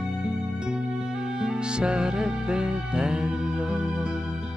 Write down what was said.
Sarebbe bello.